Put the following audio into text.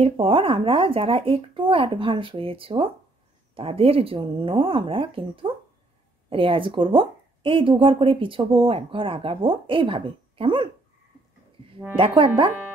এরপর আমরা যারা একটু অ্যাডভান্স হয়েছ তাদের জন্য আমরা কিন্তু রেয়াজ করব। এই দু ঘর করে পিছবো, এক ঘর আগাবো, এইভাবে, কেমন? দেখো একবার।